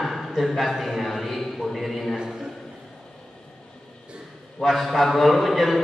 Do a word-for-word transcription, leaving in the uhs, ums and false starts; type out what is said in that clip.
Teu katingali ku dirina. Wastagolu jeung.